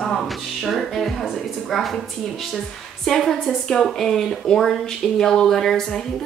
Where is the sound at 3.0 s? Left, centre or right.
Centre.